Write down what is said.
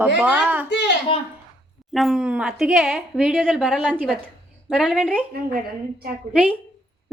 ಅಬ್ಬಾ, ನಮ್ಮ ಅತ್ತಿಗೆ ವಿಡಿಯೋದಲ್ಲಿ ಬರಲ್ಲ ಅಂತ ಇವತ್ತು. ಬರಲ್ವೇನ್ರಿ? ನಂಗೆ ಬೇಡ, ನಂಗೆ ಚಾ ಕುಡಿ. ರೀ.